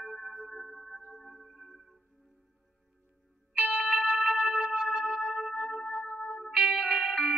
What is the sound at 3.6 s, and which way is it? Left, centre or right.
Music, centre.